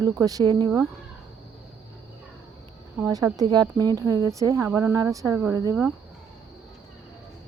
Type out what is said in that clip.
কষিয়ে নিব। আমার 7 থেকে 8 মিনিট হয়ে গেছে, আবারও নাড়াচাড়া করে দেব।